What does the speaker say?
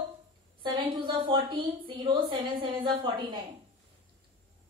7 2 are 14, 0, 7 7 are 49.